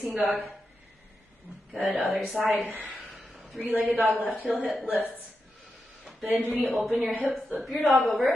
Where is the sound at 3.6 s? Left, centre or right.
Right.